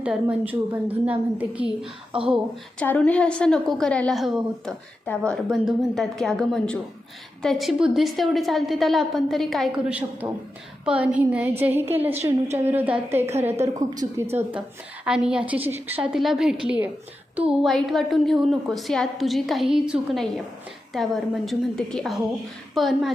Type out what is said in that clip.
तर मंजू बंधूंना म्हणते की अहो, चारूने हे असं नको करायला हवं होतं. त्यावर बंधू म्हणतात की अगं मंजू, त्याची बुद्धीच तेवढी चालते, त्याला आपण तरी काय करू शकतो. पण हिने जेही केलं श्रीनूच्या विरोधात ते खरं तर खूप चुकीचं होतं आणि याची शिक्षा तिला भेटली आहे. तू वाईट वाटून घेऊ नकोस, यात तुझी काहीही चूक नाही आहे. त्यावर मंजू म्हणते की अहो, पण.